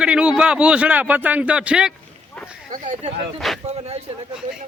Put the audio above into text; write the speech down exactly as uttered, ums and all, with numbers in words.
પકડીને ઊભા પૂછડા પતંગ તો ઠીક.